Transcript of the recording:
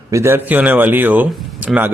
વિદ્યાર્થીઓ અને વાલીઓ, અમે આગળ.